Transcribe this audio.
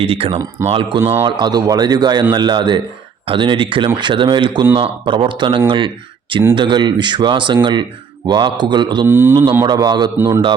ഇരിക്കണം. നാൾക്കുനാൾ അത് വളരുക എന്നല്ലാതെ അതിനൊരിക്കലും ക്ഷതമേൽക്കുന്ന പ്രവർത്തനങ്ങൾ, ചിന്തകൾ, വിശ്വാസങ്ങൾ, വാക്കുകൾ അതൊന്നും നമ്മുടെ ഭാഗത്തുനിന്നുണ്ടാ.